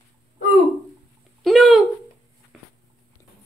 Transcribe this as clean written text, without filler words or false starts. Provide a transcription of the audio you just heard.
Ooh. No.